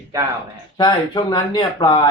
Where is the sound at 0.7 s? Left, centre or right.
Centre.